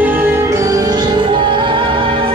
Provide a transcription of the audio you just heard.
Que je crois.